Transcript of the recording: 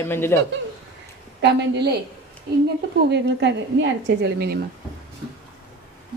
കമന്റിലോ? കമന്റിലേ ഇങ്ങനത്തെ പൂവുകൾക്ക് നീ അരച്ചോളി മിനിമം.